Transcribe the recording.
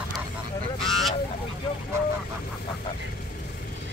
Arroz picado y con choclo.